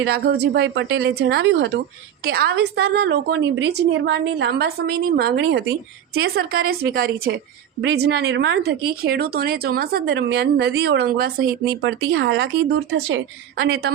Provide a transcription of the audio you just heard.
રાઘવજીભાઈ પટેલે જણાવ્યું હતું કે આ વિસ્તારના લોકોની બ્રિજ નિર્માણની લાંબા સમયની માંગણી હતી, જે સરકારે સ્વીકારી છે. બ્રિજના નિર્માણ થકી ખેડૂતોને ચોમાસા દરમિયાન નદી ઓળંગવા સહિતની પડતી હાલાકી દૂર થશે અને તમામ.